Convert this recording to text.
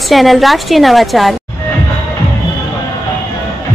Channel राष्ट्रीय नवाचार।